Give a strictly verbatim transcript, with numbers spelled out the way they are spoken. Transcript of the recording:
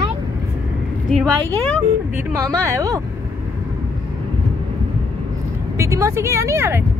धीर भाई गए हो? धीर मामा है वो। प्रीति मौसी के यहाँ नहीं आ रहे?